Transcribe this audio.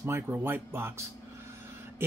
Micro White Box.